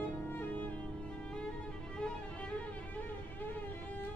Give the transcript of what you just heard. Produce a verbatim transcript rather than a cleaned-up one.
(no speech)